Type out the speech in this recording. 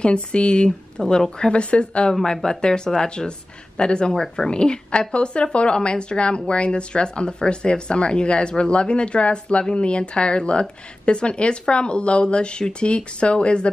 Can see the little crevices of my butt there, so that doesn't work for me. I posted a photo on my Instagram wearing this dress on the first day of summer, and you guys were loving the dress, loving the entire look. This one is from Lola Shoetique. So is the